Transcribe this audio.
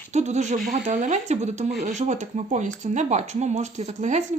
Тут дуже багато елементів буде, тому животик ми повністю не бачимо, можете так легесенько.